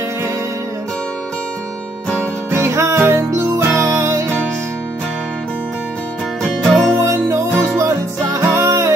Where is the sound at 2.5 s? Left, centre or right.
Right.